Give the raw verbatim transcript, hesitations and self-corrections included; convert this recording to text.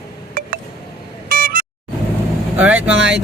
Alright mga idol.